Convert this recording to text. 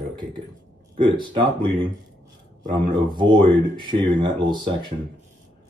Okay, good. Good, stop bleeding, but I'm going to avoid shaving that little section.